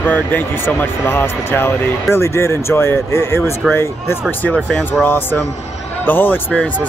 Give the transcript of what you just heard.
Thank you so much for the hospitality. Really did enjoy it. It was great. Pittsburgh Steelers fans were awesome. The whole experience was